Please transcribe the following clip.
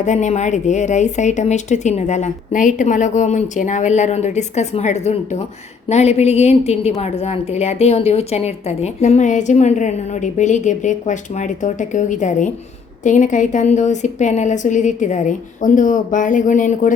ಅದನ್ನೇ ಮಾಡಿದೆ. Rice item ಎಷ್ಟು ತಿನ್ನುದಲ್ಲ. ನೈಟ್ ಮಲಗುವ ಮುಂಚೆ ನಾವೆಲ್ಲರೂ ಒಂದು ಡಿಸ್ಕಸ್ ಮಾಡುದುಂಟು, ನಾಳೆ ಬೆಳಿಗ್ಗೆ ಏನು ತಿಂಡಿ ಮಾಡುದು ಅಂತೇಳಿ. ಅದೇ ಒಂದು ಯೋಚನೆ ಇರ್ತದೆ. ನಮ್ಮ ಯಜಮಾನರನ್ನು ನೋಡಿ ಬೆಳಿಗ್ಗೆ ಬ್ರೇಕ್ಫಾಸ್ಟ್ ಮಾಡಿ ತೋಟಕ್ಕೆ ಹೋಗಿದ್ದಾರೆ. ತೆಂಗಿನಕಾಯಿ ತಂದು ಸಿಪ್ಪೆಯನ್ನೆಲ್ಲ ಸುಲಿದಿಟ್ಟಿದ್ದಾರೆ. ಒಂದು ಬಾಳೆಗೊನೆಯನ್ನು ಕೂಡ.